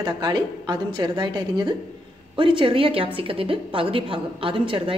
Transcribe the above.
തക്കാളി അതും ചെറുതായിട്ട് അരിഞ്ഞത്, ഒരു ചെറിയ ക്യാപ്സിക്കത്തിന്റെ പകുതി ഭാഗം അതും ചെറുതായിട്ട്.